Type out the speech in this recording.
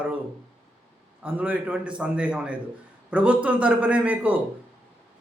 అందులో ఎటువంటి సందేహం లేదు. ప్రభుత్వం తరపునే మీకు.